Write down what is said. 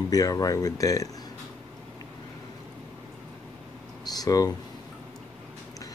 Be alright with that. So.